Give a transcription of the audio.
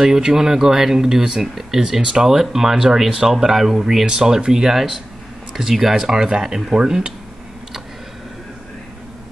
So what you want to go ahead and do is install it. Mine's already installed, but I will reinstall it for you guys because you guys are that important.